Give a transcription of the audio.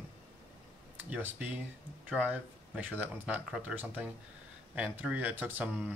USB drive, make sure that one's not corrupted or something. And three, I took some